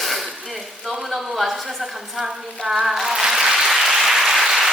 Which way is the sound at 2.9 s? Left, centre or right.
Centre.